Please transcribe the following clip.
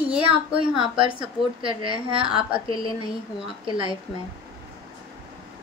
ये आपको यहाँ पर सपोर्ट कर रहे हैं, आप अकेले नहीं हो आपके लाइफ में।